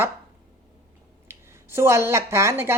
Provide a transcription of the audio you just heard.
ส่วนหลักฐานในการ